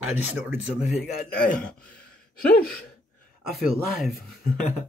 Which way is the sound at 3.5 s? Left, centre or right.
Centre.